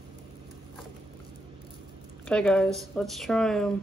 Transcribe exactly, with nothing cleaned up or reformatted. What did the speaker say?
Okay guys, let's try them.